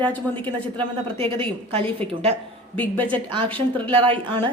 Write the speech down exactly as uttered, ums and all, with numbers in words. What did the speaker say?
ഒന്നിക്കുന്ന ചിത്രമെന്ന പ്രത്യേകതയും ഖലീഫയ്ക്കുണ്ട്. Big budget action ത്രില്ലറായി ആണ്.